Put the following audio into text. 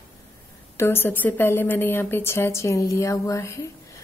तो सबसे पहले मैंने यहाँ पे 6 चेन लिया हुआ है।